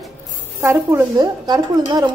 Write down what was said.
கருப்பு உளுந்து தான் ரொம்ப.